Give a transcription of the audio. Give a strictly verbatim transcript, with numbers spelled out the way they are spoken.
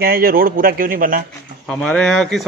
क्या है, ये रोड पूरा क्यों नहीं बना? हमारे यहाँ की।